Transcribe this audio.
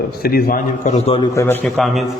В селі Званівка, Роздолівка і Верхньокам'янськ.